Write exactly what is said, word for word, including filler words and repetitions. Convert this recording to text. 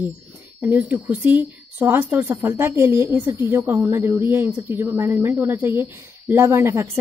यानी उसकी खुशी, स्वास्थ्य और सफलता के लिए इन सब चीज़ों का होना जरूरी है। इन सब चीज़ों पर मैनेजमेंट होना चाहिए। Love and affection.